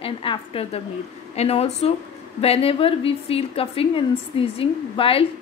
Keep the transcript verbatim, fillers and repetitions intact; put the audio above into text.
And after the meal, and also whenever we feel coughing and sneezing while.